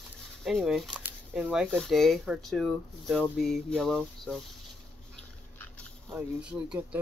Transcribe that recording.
Anyway, in like a day or two, they'll be yellow, so I usually get them.